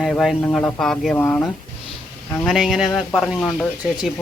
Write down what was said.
ഇവൻ നിങ്ങളുടെ ഭാഗ്യമാണ്, അങ്ങനെ ഇങ്ങനെ എന്നൊക്കെ പറഞ്ഞുകൊണ്ട് ചേച്ചി.